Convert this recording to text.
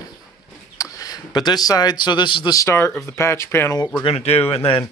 But this side, so this is the start of the patch panel, what we're going to do, and then